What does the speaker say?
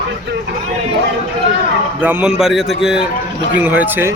ব্রাহ্মণবাড়িয়া থেকে বুকিং হয়েছে।